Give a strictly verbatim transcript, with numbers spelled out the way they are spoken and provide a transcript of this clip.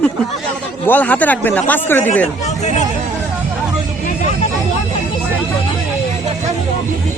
বল হাতে রাখবেন না, পাস করে দিবেন।